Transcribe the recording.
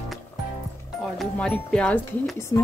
और जो हमारी प्याज थी इसमें